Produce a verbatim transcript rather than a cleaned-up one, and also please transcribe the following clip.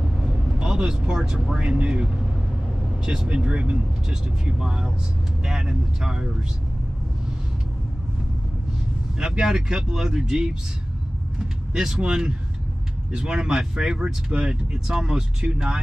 All those parts are brand new. Just been driven just a few miles. That and the tires. And I've got a couple other Jeeps. This one is one of my favorites, but it's almost too nice.